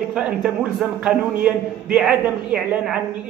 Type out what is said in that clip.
فأنت ملزم قانونيا بعدم الإعلان عن.